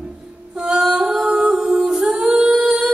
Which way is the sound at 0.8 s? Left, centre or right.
Centre.